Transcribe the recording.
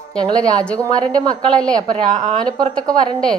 ഞങ്ങൾ രാജകുമാരന്റെ മക്കളല്ലേ, അപ്പം ആനപ്പുറത്തൊക്കെ വരണ്ടേ?